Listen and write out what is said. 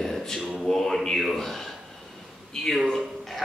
To warn you. You.